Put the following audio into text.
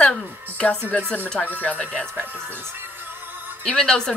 Got some good cinematography on their dance practices. Even though some.